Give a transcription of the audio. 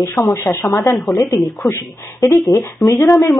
সমস্যার সমাধান হলে তিনি খুশি। এদিকে মিজোরামের।